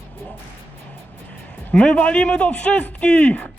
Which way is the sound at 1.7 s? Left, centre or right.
Centre.